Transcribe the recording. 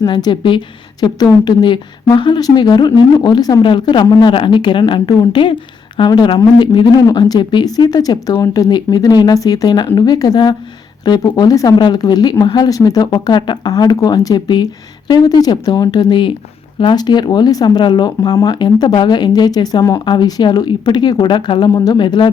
అని చెప్పి చెప్తూ ఉంటుంది. మహాలక్ష్మి గారు నిన్ను హోలీ సంబరాలకు రమ్మన్నారా అని కిరణ్ అంటూ ఉంటే ఆవిడ రమ్మంది మిథునను అని చెప్పి సీత చెప్తూ ఉంటుంది. మిథునైనా సీతైనా నువ్వే కదా, రేపు హోలీ సంబరాలకు వెళ్ళి మహాలక్ష్మితో ఒక ఆట ఆడుకో అని చెప్పి రేవతి చెప్తూ ఉంటుంది. లాస్ట్ ఇయర్ హోలీ సంబరాల్లో మామ ఎంత బాగా ఎంజాయ్ చేశామో ఆ విషయాలు ఇప్పటికీ కూడా కళ్ళ ముందు.